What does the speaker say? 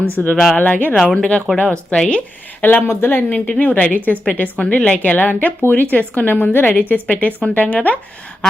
అలాగే రౌండ్గా కూడా వస్తాయి. ఇలా ముద్దలన్నింటినీ రెడీ చేసి పెట్టేసుకోండి. లైక్ ఎలా అంటే పూరి చేసుకునే ముందు రెడీ చేసి పెట్టేసుకుంటాం కదా, ఆ